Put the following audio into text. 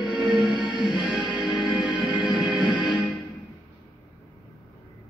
(no speech)